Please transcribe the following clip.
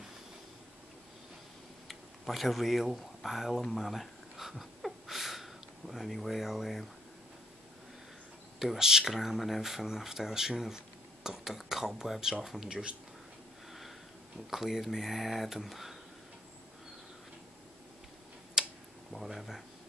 Like a real Isle of Manor. Anyway, I'll do a scram and everything after. I soon have got the cobwebs off and just cleared my head and whatever.